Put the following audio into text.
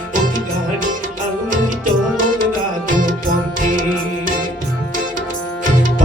ও কি গাড়ি আর মুই টহলং রাজপন্থে।